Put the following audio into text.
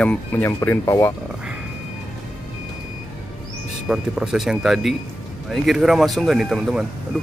Menyamperin pawang. Seperti proses yang tadi. Nah, ini kira-kira masuk nggak nih teman-teman? Aduh.